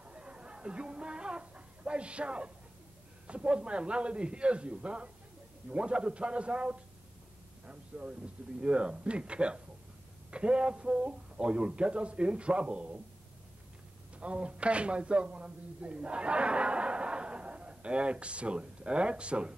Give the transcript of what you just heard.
Are you mad? Why shout? Suppose my landlady hears you, huh? You want her to turn us out? I'm sorry, Mr. B. Yeah, be careful. Careful, or you'll get us in trouble. I'll hang myself one of these days. Excellent, excellent.